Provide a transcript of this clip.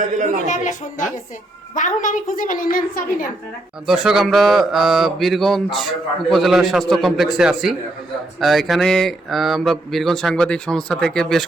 রুগীটা বলে সন্ধ্যা গেছে। বারণ আমি খুঁজে পাইনি, নেন চাবি নেন। দর্শক, আমরা বীরগঞ্জ উপজেলা স্বাস্থ্য কমপ্লেক্সে আছি। এখানে আমরা বীরগঞ্জ সাংবাদিক সংস্থা থেকে বেশ